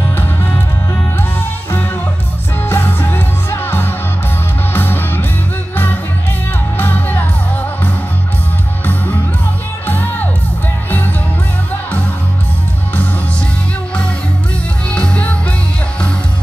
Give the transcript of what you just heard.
Love you, say just listen. Living at the end of it all. Lord, you know there is a river. I'll see you where you really need to be.